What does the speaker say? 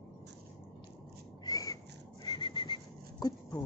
Good boy.